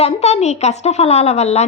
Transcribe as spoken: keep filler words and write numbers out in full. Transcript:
ఇదంతా నీ కష్టఫలాల వల్ల.